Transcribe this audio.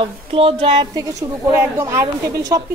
Cloth dryer থেকে শুরু করে একদম আয়রন টেবিল সব।